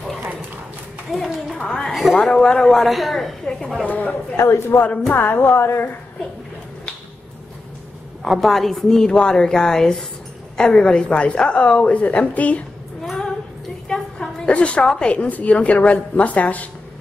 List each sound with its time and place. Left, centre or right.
0.2 s run: right
1.1 s a sound: centre
2.2 s a woman's voice: centre
3.9 s a woman's voice: left
4.4 s a woman's voice: left
8.2 s a woman's voice: centre; by 12.6 s left
13.0 s music: centre
13.8 s a sound: centre
14.5 s a woman's voice: left